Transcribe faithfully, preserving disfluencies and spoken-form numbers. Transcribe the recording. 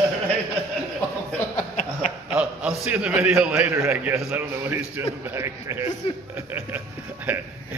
I'll, I'll see in the video later, I guess. I don't know what he's doing back there.